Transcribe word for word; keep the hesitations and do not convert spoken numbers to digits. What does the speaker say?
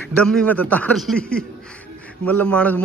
Dummy में तो तार ली, मतलब मानस।